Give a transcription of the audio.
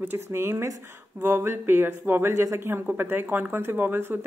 Which is name is vowel pairs. Vowel जैसा कि हमको पता है कौन कौन से वॉवल्स होते।